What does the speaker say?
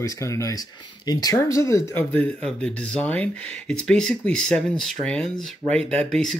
Always kind of nice. In terms of the design, it's basically 7 strands, right? That basically